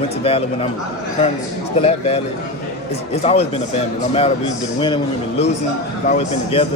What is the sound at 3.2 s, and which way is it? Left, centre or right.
Speech, centre.